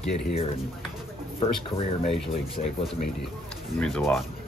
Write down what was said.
Get here and first career major league save. What's it mean to you? It means a lot.